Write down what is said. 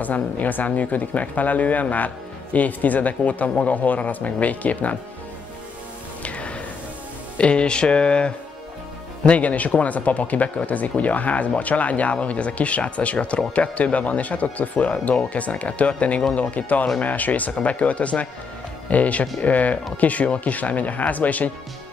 Az nem igazán működik megfelelően, már évtizedek óta maga a horror az meg végképp nem. És na igen, és akkor van ez a pap, aki beköltözik ugye a házba a családjával, hogy ez a kisrác és a Troll 2-ben van, és hát ott fura dolgok kezdenek el történni, gondolok itt arra, hogy már első éjszaka beköltöznek, és a kisfiú, a kislány megy a házba, és egy